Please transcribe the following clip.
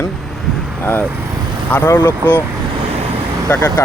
18 লক্ষ টাকা।